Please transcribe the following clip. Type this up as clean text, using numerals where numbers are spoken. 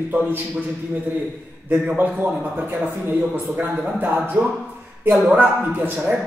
togli 5 cm del mio balcone, ma perché alla fine io ho questo grande vantaggio e allora mi piacerebbe.